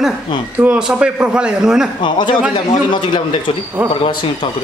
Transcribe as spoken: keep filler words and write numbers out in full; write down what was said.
होइन, त्यो सबै प्रोफाइल हेर्नु होइन। अझै अझै नजिक ल्याउनु एकचोटि। प्रकाश सिंह।